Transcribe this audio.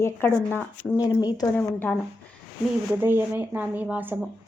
ఎక్కడున్నా నేను మీతోనే ఉంటాను. మీ హృదయమే నా నివాసము.